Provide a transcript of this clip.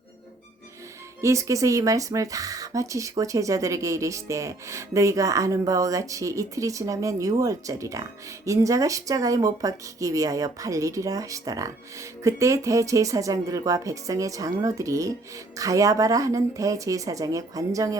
예수께서 이 말씀을 다 마치시고 제자들에게 이르시되 너희가 아는 바와 같이 이틀이 지나면 유월절이라. 인자가 십자가에 못 박히기 위하여 팔리리라 하시더라. 그때 대제사장들과 백성의 장로들이 가야바라 하는 대제사장의 관정에